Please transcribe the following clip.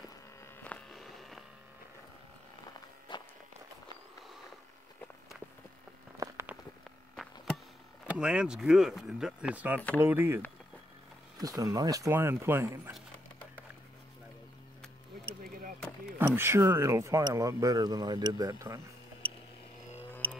Lands good. It's not floaty. It's just a nice flying plane. I'm sure it'll fly a lot better than I did that time.